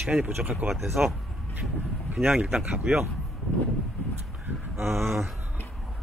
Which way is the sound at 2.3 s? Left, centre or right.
Centre.